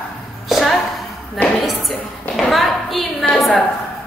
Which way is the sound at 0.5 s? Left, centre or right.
Centre.